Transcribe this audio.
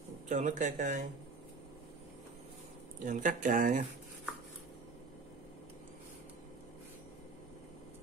Cho nó cay cay. Giờ mình cắt cà nha.